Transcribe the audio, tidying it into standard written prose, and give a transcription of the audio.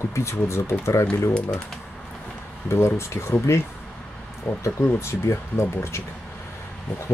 Купить вот за 1,5 миллиона белорусских рублей вот такой вот себе наборчик.